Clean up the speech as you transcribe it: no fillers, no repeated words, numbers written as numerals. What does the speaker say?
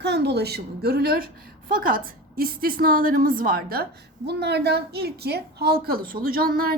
Kan dolaşımı görülür. Fakat istisnalarımız vardı. Bunlardan ilki halkalı solucanlar.